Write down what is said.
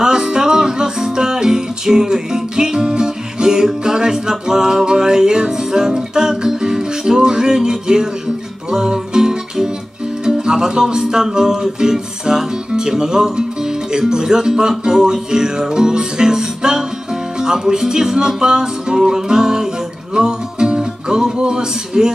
Осторожно стали червяки, и карась наплавается так, что уже не держит плавники. А потом становится темно, и плывет по озеру звезда, опустив на пасмурное дно голубого света.